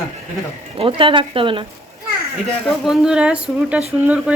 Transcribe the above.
ওটা রাখতে হবে না। তো বন্ধুরা, শুরুটা সুন্দর করে।